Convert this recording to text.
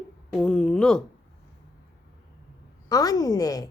Unlu. Anne.